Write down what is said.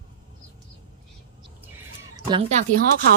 หลังจากที่ห่อข้าว